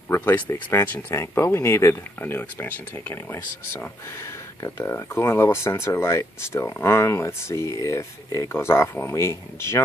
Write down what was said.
Replace the expansion tank, but we needed a new expansion tank anyways. So got the coolant level sensor light still on. Let's see if it goes off when we jump.